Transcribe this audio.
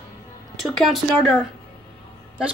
Two counts in order. Let's